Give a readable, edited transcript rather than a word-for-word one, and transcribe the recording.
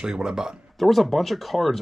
Show you what I bought. There was a bunch of cards.